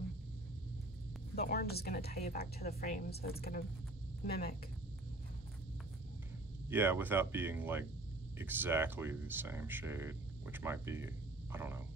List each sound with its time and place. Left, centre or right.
1.3 s a woman's voice: left
6.7 s speech: centre